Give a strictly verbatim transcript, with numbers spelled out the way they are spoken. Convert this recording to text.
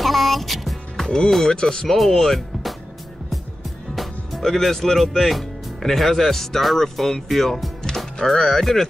Come on. Ooh, it's a small one. Look at this little thing. And it has that styrofoam feel. All right, I didn't